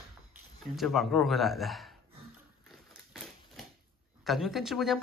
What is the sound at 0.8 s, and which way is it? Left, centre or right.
Speech, centre.